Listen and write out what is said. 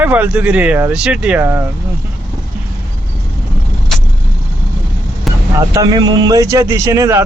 काय फालतूगिरी यार, शिट यार. आता मी मुंबईच्या दिशेने जात.